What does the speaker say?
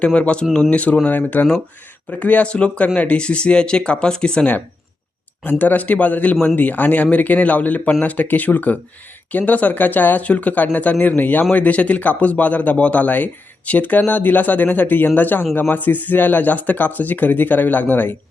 सप्टेंबरपासून नोंदणी सुरू होणार आहे मित्रांनो. प्रक्रिया सुलभ करण्यासाठी CCIचे कापास किसान ॲप. आंतरराष्ट्रीय बाजारातील मंदी आणि अमेरिकेने लावलेले 50% शुल्क, केंद्र सरकारच्या आयात शुल्क काढण्याचा निर्णय यामुळे देशातील कापूस बाजार दबावात आला आहे. शेतकऱ्यांना दिलासा देण्यासाठी यंदाच्या हंगामात CCIला जास्त कापसाची खरेदी करावी लागणार आहे.